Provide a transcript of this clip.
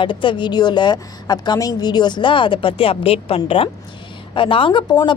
அடுத்த வீடியோவில், அப்கமிங் வீடியோஸில் அதை பற்றி அப்டேட் பண்ணுறேன். நாங்கள் போன.